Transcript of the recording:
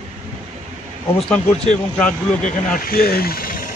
অবস্থান করছি এবং ট্রাকগুলোকে এখানে আটকিয়ে এই।